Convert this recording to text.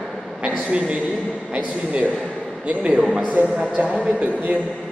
Hãy suy nghĩ, hãy suy niệm những điều mà xem ra trái với tự nhiên.